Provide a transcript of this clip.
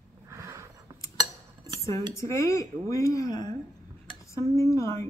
So today we have something like